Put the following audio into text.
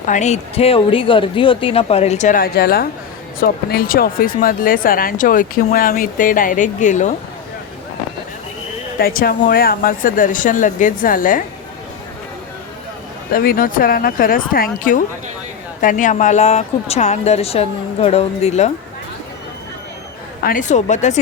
आणि इथे एवढी गर्दी होती ना परेलच्या राजाला, स्वप्नीलच्या ऑफिसमधले सरांच्या ओळखीमुळे आम्ही इथे डायरेक्ट गेलो, त्याच्यामुळे आम्हाला दर्शन लगेच झालं आहे. तर विनोद सरांना खरंच thank you, त्यांनी आम्हाला खूप छान दर्शन घडवून दिलं. आणि सोबतच.